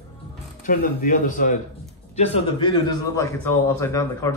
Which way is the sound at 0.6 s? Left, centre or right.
Left.